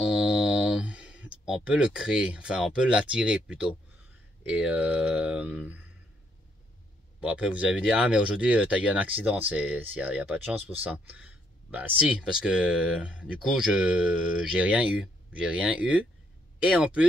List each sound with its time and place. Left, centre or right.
0.0 s speech: centre
7.2 s speech: centre